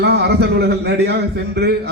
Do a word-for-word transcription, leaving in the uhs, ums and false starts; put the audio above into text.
அரசு அலுவலர்கள் நேரடியாக சென்று.